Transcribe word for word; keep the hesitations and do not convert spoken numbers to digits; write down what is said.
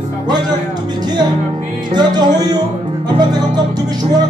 Waje kutumikia mtoto huyu apate kuwa mtumishi wako.